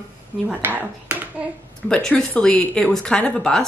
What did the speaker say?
You want that? Okay. But truthfully, it was kind of a bust.